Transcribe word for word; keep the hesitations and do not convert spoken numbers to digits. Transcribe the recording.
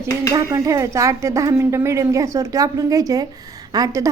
झाकण ठेवायचं. आठ ते दहा मिनटं मिडियम गॅसवरती वाफलून घ्यायचे. आठ ते दहा.